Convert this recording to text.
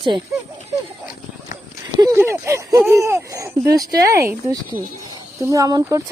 দুষ্টু, এই দুষ্টু, তুমি অমন করছো।